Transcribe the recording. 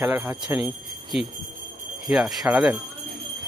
খেলার হাতছানি কি হীরা সাড়া দেন?